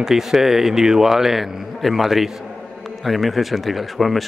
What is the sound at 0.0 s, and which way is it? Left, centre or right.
A man's voice, centre.